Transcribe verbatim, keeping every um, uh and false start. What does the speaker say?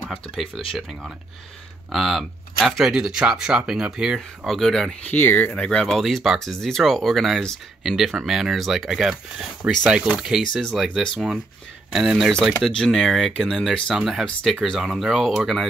Have to pay for the shipping on it. Um, after I do the chop shopping up here, I'll go down here and I grab all these boxes. These are all organized in different manners. Like I got recycled cases like this one, and then there's like the generic, and then there's some that have stickers on them. They're all organized.